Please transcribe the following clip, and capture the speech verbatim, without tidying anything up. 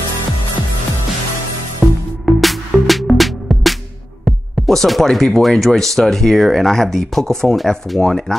What's up, party people? Android Stud here, and I have the Pocophone F one, and I